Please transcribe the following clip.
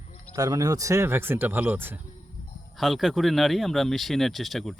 তার মানে হচ্ছে ভ্যাকসিনটা ভালো আছে। হালকা করে নাড়িয়ে আমরা মিশিয়ে নেওয়ার চেষ্টা করছি।